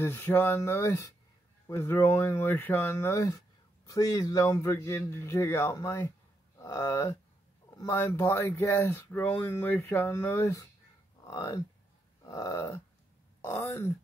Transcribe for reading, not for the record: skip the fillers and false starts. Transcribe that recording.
This is Sean Lewis with Rolling with Sean Lewis. Please don't forget to check out my podcast, Rolling with Sean Lewis, on